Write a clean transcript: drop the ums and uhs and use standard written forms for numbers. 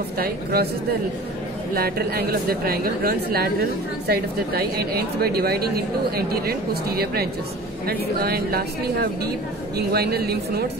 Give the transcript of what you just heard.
Of thigh, crosses the lateral angle of the triangle, runs lateral side of the thigh and ends by dividing into anterior and posterior branches. And lastly, have deep inguinal lymph nodes.